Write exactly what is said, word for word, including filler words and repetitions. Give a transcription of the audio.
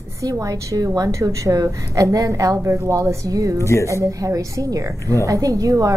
C Y. Chu, One Two Chu, and then Albert Wallace Yu, Yes. and then Harry Senior Well. I think you are.